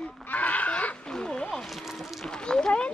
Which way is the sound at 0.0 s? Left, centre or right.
Left.